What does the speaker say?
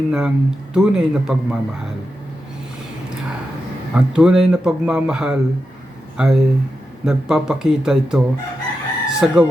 Ng tunay na pagmamahal. Ang tunay na pagmamahal ay nagpapakita ito sa gawa.